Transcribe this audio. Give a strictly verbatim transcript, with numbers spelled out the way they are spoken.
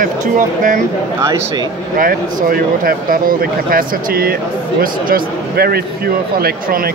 Have two of them. I see. Right, so you would have double the capacity with just very few of electronic.